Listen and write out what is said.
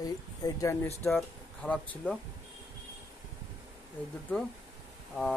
এই ট্রানজিস্টার খারাপ ছিল, এই দুটো। আর।